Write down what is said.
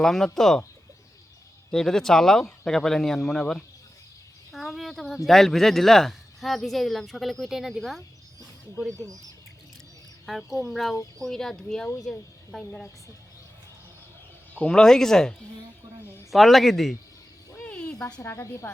চালাম না তো, এটাতে চালাও, টাকা পেলে নিয়ে আনবো না আবার। আমিও তো ভাবছি। ডাইল ভিজাই দিলা? হ্যাঁ, ভিজাই দিলাম। সকালে কুইটাই না দিবা, বড়ি দিব। আর কুমড়াও কুইরা ধুইয়া ওই যে বাইন্দা রাখছি। কুমড়া হয়ে গেছে? হ্যাঁ, কোড়া হয়ে গেছে। পারলা কি দি? ওই বাঁশের আগা দিয়ে।